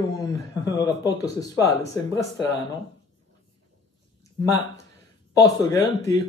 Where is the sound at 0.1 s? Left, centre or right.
Centre.